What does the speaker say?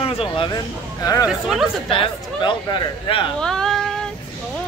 Was an 11. I don't know. This one was the best one? Felt better. Yeah. What? Oh.